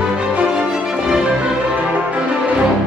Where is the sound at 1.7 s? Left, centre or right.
Right.